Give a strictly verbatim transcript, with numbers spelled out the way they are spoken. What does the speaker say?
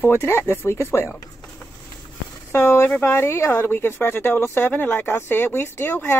Forward to that this week as well. So everybody, uh, the Weekend Scratcher double oh seven, and like I said, we still have